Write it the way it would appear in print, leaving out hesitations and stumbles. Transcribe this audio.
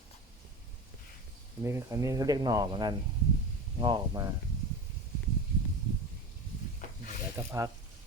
อันนี้เขาเรียกหน่อเหมือนกัน งอกออกมา เดี๋ยวสักพัก